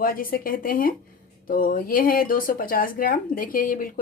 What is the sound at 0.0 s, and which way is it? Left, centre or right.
Speech, left.